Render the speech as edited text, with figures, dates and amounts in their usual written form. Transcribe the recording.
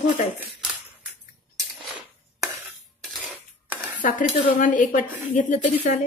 घोटायचं. साखरेचं प्रमाण 1 वाटी घेतलं तरी चालेल.